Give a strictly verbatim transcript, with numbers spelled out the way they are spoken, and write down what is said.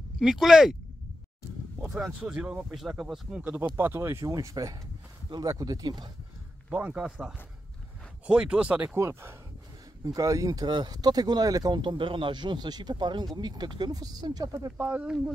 Miculei! Mă, franțuzilor, mă, păi și dacă vă spun că după patru ore și unsprezece, îl dracu de timp, banca asta, hoitul ăsta de corp, în care intră toate gunoaiele ca un tomberon ajuns și pe parângul mic, pentru că eu nu fusesem niciodată pe parângul.